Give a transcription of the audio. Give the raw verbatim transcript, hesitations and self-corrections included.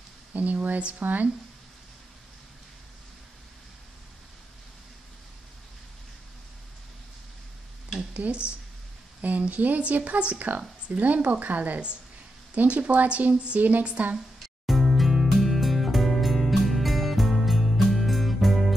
Anywhere is fine. Like this. And here is your popsicle, the rainbow colors. Thank you for watching. See you next time.